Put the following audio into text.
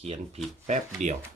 เขียนผิดแป๊บเดียว